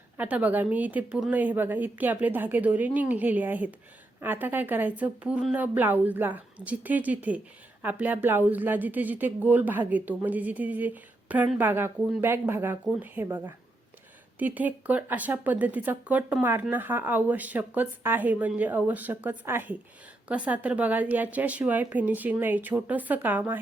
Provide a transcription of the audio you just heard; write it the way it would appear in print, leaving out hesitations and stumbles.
आता बघा, मी इथे पूर्ण हे बघा, इतके आपले धागे दोरे निघलेले आहेत. आता काय करायचं, पूर्ण ब्लाऊजला जिथे जिथे आपल्या ब्लाऊजला जिथे जिथे गोल भाग येतो, म्हणजे जिथे जिथे फ्रंट भागाकून बॅक भागाकून, हे बघा, तिथे कट अशा पद्धतीचा कट मारणं हा आवश्यकच आहे, म्हणजे आवश्यकच आहे. कसा तर बघा, याच्याशिवाय फिनिशिंग नाही. छोटंसं काम आहे.